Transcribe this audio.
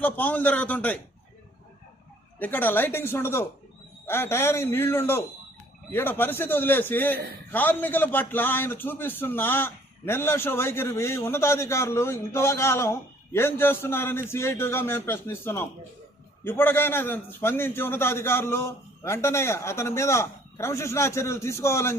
పాములు తిరుగుతుంటాయి, ఇక్కడ లైటింగ్స్ ఉండదు, టయానికి నీళ్లు ఉండవు. ఈడ పరిస్థితి వదిలేసి కార్మికుల పట్ల ఆయన చూపిస్తున్న నిర్లక్ష్య వైఖరి ఉన్నతాధికారులు ఇంతకాలం ఏం చేస్తున్నారని సిఐటియుగా మేము ప్రశ్నిస్తున్నాం. ఇప్పటికైనా స్పందించి ఉన్నతాధికారులు వెంటనే అతని మీద క్రమశిక్షణా చర్యలు తీసుకోవాలని.